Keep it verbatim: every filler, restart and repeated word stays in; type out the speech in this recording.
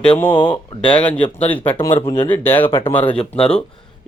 ఏమో డేగ అని చెప్తున్నారు. ఇది పెట్టమారి పుంజు అండి. డేగ పెట్టమారుగా చెప్తున్నారు.